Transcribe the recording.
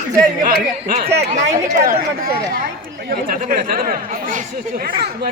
சரி, இங்க பாருங்க. சரி, நான் இன்னைக்கு பார்த்தது மட்டும் சொல்றேன். சத்தம் போடு, சத்தம் போடு. சும்மா.